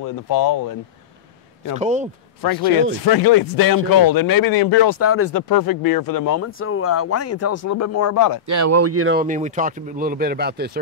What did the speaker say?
In the fall, and you know, It's cold. Frankly, it's damn cold, and maybe the Imperial Stout is the perfect beer for the moment. So why don't you tell us a little bit more about it? Yeah, well, you know, I mean, we talked a little bit about this.